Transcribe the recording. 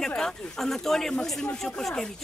Анатолія Максимовича Пашкевича.